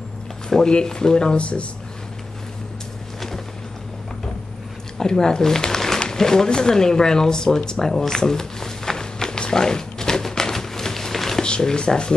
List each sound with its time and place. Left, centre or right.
0.5 s speech: centre
4.9 s speech: centre
8.2 s a sound: centre
11.4 s speech: left